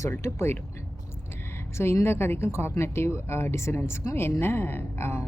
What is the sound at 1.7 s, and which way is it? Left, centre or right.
A woman's voice, left.